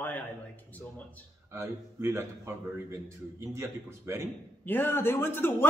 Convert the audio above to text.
Why I like him so much. I really like the part where he went to India people's wedding. Yeah, they went to the